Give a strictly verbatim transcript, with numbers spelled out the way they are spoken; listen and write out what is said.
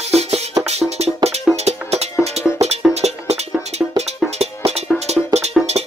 (no speech)